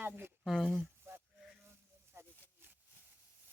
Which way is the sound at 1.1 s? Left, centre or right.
Right.